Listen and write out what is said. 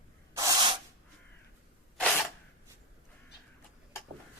(no speech)